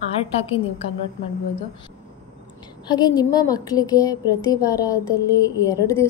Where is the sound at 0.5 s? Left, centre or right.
Left.